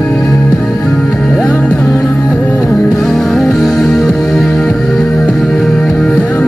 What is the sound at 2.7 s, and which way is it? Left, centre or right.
Music, centre.